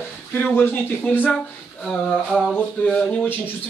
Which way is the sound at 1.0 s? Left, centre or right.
Centre.